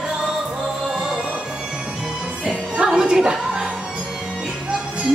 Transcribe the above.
あ、間違えた。